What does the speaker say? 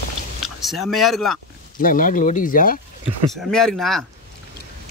செம்மையாக இருக்கலாம். என்ன நாக்கில் ஒட்டிக்கிச்சா? செம்மையாக இருக்குண்ணா.